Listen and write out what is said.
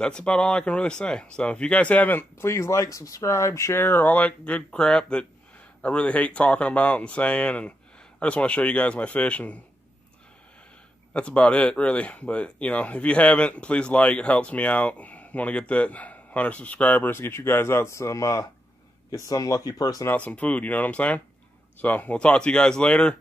That's about all I can really say. So if you guys haven't, please like, subscribe, share, all that good crap that I really hate talking about and saying. And I just want to show you guys my fish, and that's about it, really. But, you know, if you haven't, please like. It helps me out. Want to get that 100 subscribers to get you guys out some, get some lucky person out some food. You know what I'm saying? So we'll talk to you guys later.